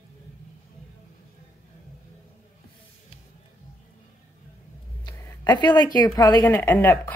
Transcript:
I feel like you're probably going to end up